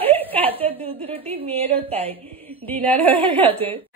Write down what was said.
কাঁচা দুধ রুটি, মেয়েরও তাই ডিনার হয়ে গেছে।